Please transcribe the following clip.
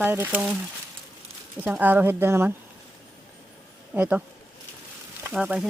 Tayo ditong isang arrowhead na naman. Ito. Mapapansin.